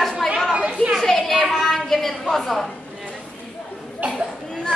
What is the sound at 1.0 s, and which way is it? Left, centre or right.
A woman's voice, centre.